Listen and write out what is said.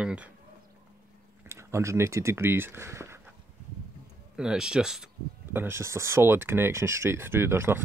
180 degrees, and it's just a solid connection straight through. There's nothing.